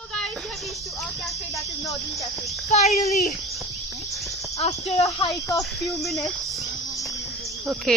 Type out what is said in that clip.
Guys, we have reached to our cafe, that is Northern Cafe. Finally, after a hike of few minutes. Okay.